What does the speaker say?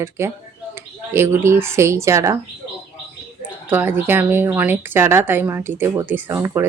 এগুলি সেই চারা। তো আজকে আমি অনেক চারা তাই মাটিতে প্রতিস্থাপন করে।